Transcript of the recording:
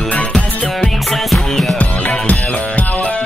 it faster, makes us stronger than ever. Hour.